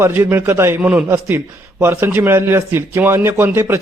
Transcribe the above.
अर्जित मिळकत आहे म्हणून असतील, वारसांची मिळालेली असतील किंवा अन्य कोणत्याही.